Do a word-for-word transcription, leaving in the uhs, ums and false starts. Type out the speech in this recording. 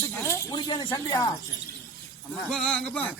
உனக்கு என்ன சண்டையா? பா, அங்க பா.